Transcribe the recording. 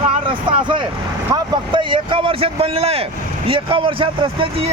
हा रस्ता असा आहे, हा फक्त एका वर्षात बनलेला आहे. एका वर्षात रस्त्याची.